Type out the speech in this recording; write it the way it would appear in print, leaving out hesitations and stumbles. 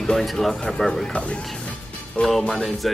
Going to Lockhart Barber College. Hello, my name's